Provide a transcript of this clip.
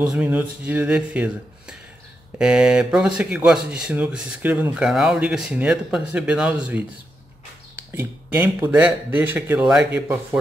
Alguns minutos de defesa. Para você que gosta de sinuca, se inscreva no canal, liga a sineta para receber novos vídeos. E quem puder, deixa aquele like aí para